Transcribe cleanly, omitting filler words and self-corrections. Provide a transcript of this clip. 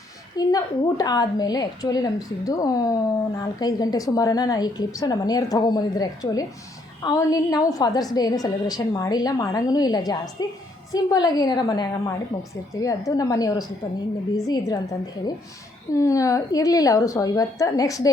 ಇನ್ನು ಊಟ ಆದಮೇಲೆ ಆ್ಯಕ್ಚುಲಿ ನಮ್ಮ ಸಿದ್ದು 4-5 ಗಂಟೆ ಸುಮಾರನ ನಾ ಈ ಕ್ಲಿಪ್ಸು ನಮ್ಮ ಮನೆಯವ್ರು ತೊಗೊಂಬಂದಿದ್ರು. ಆ್ಯಕ್ಚುಲಿ ಅವ್ನು ನಾವು ಫಾದರ್ಸ್ ಡೇ ಏನು ಸೆಲೆಬ್ರೇಷನ್ ಮಾಡಿಲ್ಲ, ಮಾಡಂಗೂ ಇಲ್ಲ ಜಾಸ್ತಿ. ಸಿಂಪಲಾಗಿ ಏನಾರ ಮನ್ಯಾಗ ಮಾಡಿ ಮುಗಿಸಿರ್ತೀವಿ. ಅದು ನಮ್ಮ ಮನೆಯವರು ಸ್ವಲ್ಪ ನಿನ್ನೆ ಬ್ಯುಸಿ ಇದ್ರು ಅಂತಂದು ಹೇಳಿ ಇರಲಿಲ್ಲ ಅವರು. ಸೊ ಇವತ್ತು ನೆಕ್ಸ್ಟ್ ಡೇ.